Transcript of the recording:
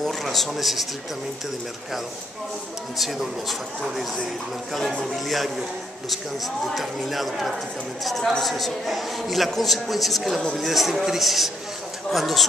Por razones estrictamente de mercado, han sido los factores del mercado inmobiliario los que han determinado prácticamente este proceso, y la consecuencia es que la movilidad está en crisis. Cuando